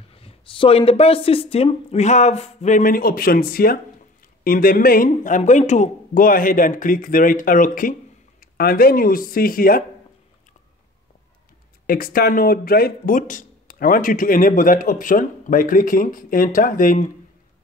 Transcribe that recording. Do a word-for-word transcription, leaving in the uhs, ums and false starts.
So in the BIOS system, we have very many options here. In the main, I'm going to go ahead and click the right arrow key, and then you see here external drive boot. I want you to enable that option by clicking enter, then.